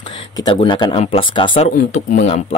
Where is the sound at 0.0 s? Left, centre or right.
Centre.